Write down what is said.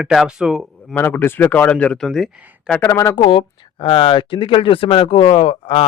Tabs మనకు display కావడం జరుగుతుంది. అక్కడ మనకు కిందికి వెళ్ళి చూస్తే మనకు.